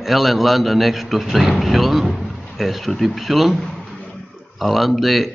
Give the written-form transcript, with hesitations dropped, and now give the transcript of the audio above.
Ln lambda nešto sa y, S od y, a lambda je